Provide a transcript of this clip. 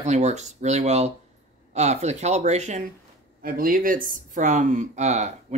Definitely works really well. For the calibration, I believe it's from when